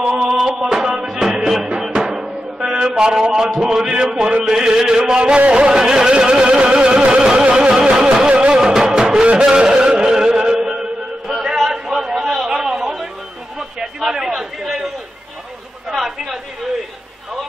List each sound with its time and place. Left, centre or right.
0.6 s music: centre
3.0 s a sound: centre
5.2 s music: right
9.6 s chant: centre
12.4 s chatter: centre
15.9 s chatter: centre